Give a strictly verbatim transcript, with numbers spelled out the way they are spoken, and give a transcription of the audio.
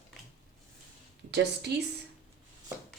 Justice.